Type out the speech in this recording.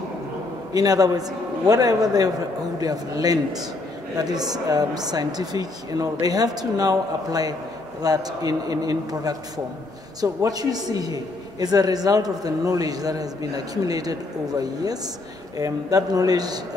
In other words, whatever they would have learned that is scientific, they have to now apply that in product form. So what you see here is a result of the knowledge that has been accumulated over years. That knowledge